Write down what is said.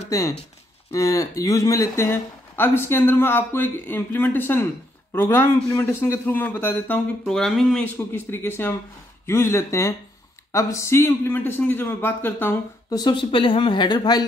करते हैं, यूज में लेते हैं। अब इसके अंदर मैं आपको एक implementation, programme implementation के थ्रू मैं बता देता हूं कि प्रोग्रामिंग में इसको किस तरीके से हम यूज लेते हैं। अब सी इम्प्लीमेंटेशन की जब मैं बात करता हूं तो सबसे पहले हम हेडर फाइल।